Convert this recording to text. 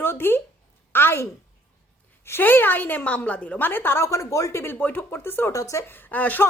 বিরোধী আইন, সেই আইনে মামলা দিল। মানে তারা ওখানে গোল টেবিল বৈঠক করতেছিল, ওটা হচ্ছে।